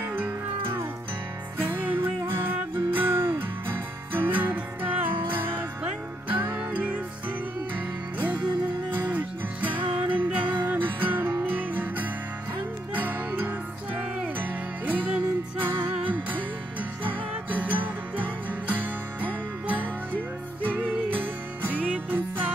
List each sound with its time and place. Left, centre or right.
0.0 s music: right
8.9 s music: right
21.7 s music: centre